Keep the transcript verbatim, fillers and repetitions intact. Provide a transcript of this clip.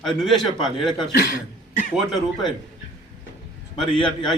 అది నువ్వే చెప్పాలి ఏడ ఖర్చు పెట్టినది. కోట్ల రూపాయలు. మరి.